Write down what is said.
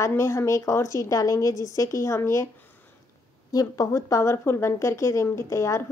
बाद में हम एक और चीज़ डालेंगे जिससे कि हम ये बहुत पावरफुल बन कर के रेमेडी तैयार हो।